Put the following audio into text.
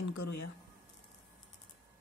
करूया.